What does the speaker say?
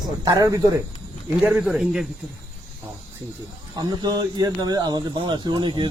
তারের ভিতরে, ইন্ডিয়ার ভিতরে। ইন্ডিয়ার ভিতরে। হ্যাঁ, চিনছি। আমরা তো ইয়ের নামে আমাদের বাংলাদেশে অনেকে।